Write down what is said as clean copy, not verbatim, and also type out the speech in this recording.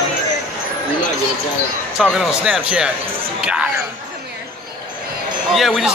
You might get a Talking on Snapchat. Got her. Come here. Yeah, we just.